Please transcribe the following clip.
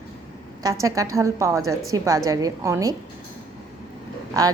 কাঁচা কাঁঠাল পাওয়া যাচ্ছে বাজারে অনেক। আর